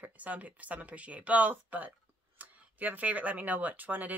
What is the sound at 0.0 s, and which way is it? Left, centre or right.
A woman's voice, right.